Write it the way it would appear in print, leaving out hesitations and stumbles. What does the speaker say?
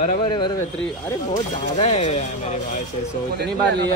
बराबर है, बराबर है। थ्री, अरे बहुत ज़्यादा है मेरे भाई, 600 इतनी बार लिया।